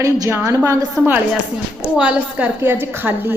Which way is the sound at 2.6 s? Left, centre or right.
Right.